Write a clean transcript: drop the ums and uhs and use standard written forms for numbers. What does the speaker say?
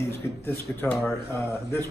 This guitar, this